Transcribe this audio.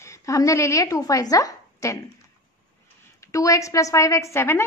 तो हमने ले लिया 2 5 10, 2x plus 5x 7x।